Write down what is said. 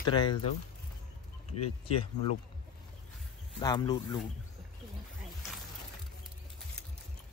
Trail ទៅវាជះម្លប់ដើមលូតលូត។